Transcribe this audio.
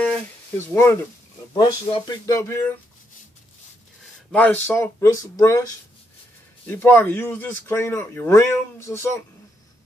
Here's one of the brushes I picked up here. Nice soft bristle brush. You probably use this to clean up your rims or something.